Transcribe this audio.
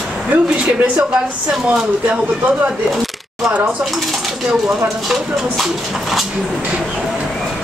Viu, bicho? Quebrei seu galho essa semana. Botei a roupa toda lá dentro no varal, só pra você ter a varanda toda pra você.